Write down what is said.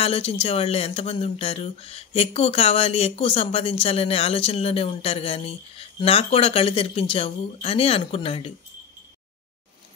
ఆలోచించే వాళ్ళు ఎంతమంది ఉంటారు? ఎక్కువ కావాలి, ఎక్కువ సంపాదించాలనే ఆలోచనలోనే ఉంటారు. కానీ నాకు కూడా కళ్ళు తెరిపించావు అని అనుకున్నాడు.